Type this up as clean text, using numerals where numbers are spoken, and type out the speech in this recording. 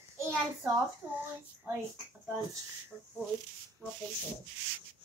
And soft toys, like a bunch of toys, not big toys.